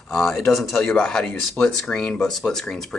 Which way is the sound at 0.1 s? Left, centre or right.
Centre.